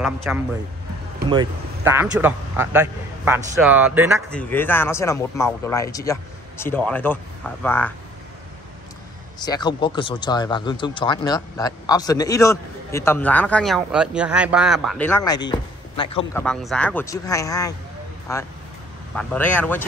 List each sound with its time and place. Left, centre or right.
0.0 s speech: centre
4.4 s speech: centre
9.4 s speech: centre
16.3 s speech: centre
19.1 s speech: centre